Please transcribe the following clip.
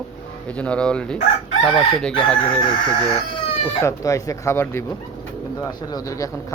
এই জন্য ওরা অলরেডি খাবার শেডে গিয়ে হাজির হয়ে রয়েছে যে উস্তাদ তো আইসে খাবার দিব, কিন্তু আসলে ওদেরকে এখন।